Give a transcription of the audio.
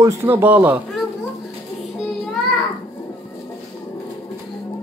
Üstüne bağla. Bu.